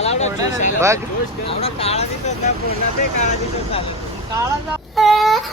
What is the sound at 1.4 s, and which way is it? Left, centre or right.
Speech, centre.